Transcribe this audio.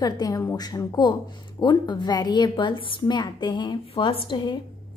करते हैं मोशन को, उन वेरिएबल्स में आते हैं। फर्स्ट है।